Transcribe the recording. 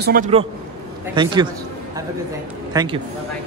So much bro. Thank you. Have a good day. Thank you. Bye bye.